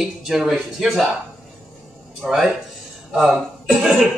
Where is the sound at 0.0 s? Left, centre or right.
Centre.